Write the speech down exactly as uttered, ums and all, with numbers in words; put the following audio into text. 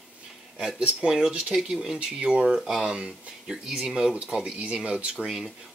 At this point, it'll just take you into your, um, your easy mode, what's called the easy mode screen.